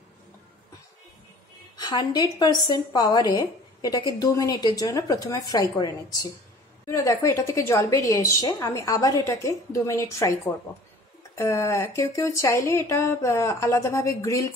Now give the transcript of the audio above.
100% পাওয়ারে এটাকে 2 মিনিটের জন্য প্রথমে ফ্রাই করে নিচ্ছি। বন্ধুরা দেখো, এটা থেকে জল বেরিয়ে এসছে। আমি আবার এটাকে 2 মিনিট ফ্রাই করব। কেউ কেউ চাইলে এটা আলাদাভাবে গ্রিল।